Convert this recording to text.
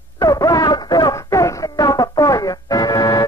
Little Brownsville station number for you.